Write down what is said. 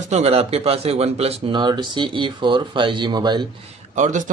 दोस्तों अगर आपके पास है OnePlus Nord CE4 5G mobile और दोस्तों।